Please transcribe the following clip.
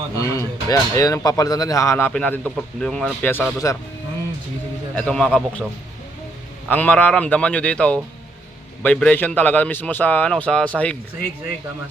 Tama, sir. Ayan, ayan yung papalitan natin. Hahanapin natin itong yung ano, pyesa na to, sir. Sige, sir. Ito mga kabokso. Ang mararamdaman nyo dito, vibration talaga mismo sa ano, sa sahig. Sahig, tama.